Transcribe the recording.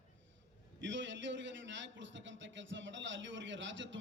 ಇದು ಎಲ್ಲಿವರೆಗೆ ನೀವು ನ್ಯಾಯ ಕೊಡಿಸ್ತಕ್ಕಂಥ ಕೆಲಸ ಮಾಡಲ್ಲ, ಅಲ್ಲಿವರೆಗೆ ರಾಜ್ಯ.